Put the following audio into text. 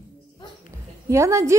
Я надеюсь.